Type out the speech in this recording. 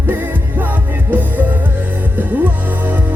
เพียงความมีความฝัน